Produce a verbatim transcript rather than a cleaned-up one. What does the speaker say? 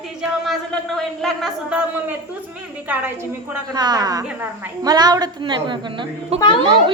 ती जेव्हा माझं लग्न होईल, लग्नात सुद्धा मम्मी तूच मेहंदी काढायची, मी कुणाकडे हा. काढून घेणार नाही. मला आवडत नाही कोणाकडनं.